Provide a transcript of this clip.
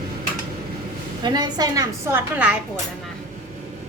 เพราะนั้นใส่น้ำซอสมาหลายโพดอะนะ